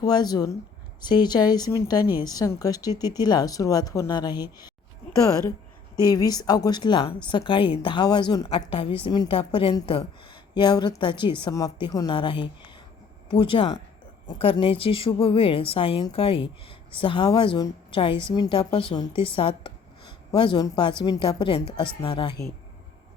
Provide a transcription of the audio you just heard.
1 वाजून 46 मिनिटांनी संकष्टी तिथीला सुरुवात होणार आहे. तर 23 ऑगस्टला सकाळी 10 वाजून 28 मिनिटांपर्यंत या व्रताची समाप्ती होणार आहे. पूजा करण्याची शुभ वेळ सायंकाळी 6 वाजून 40 मिनिटांपासून ते 7 वाजून 5 मिनिटांपर्यंत असणार आहे.